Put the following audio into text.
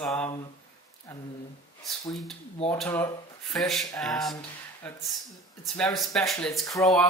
Sweet water fish, and it's very special. It's grow.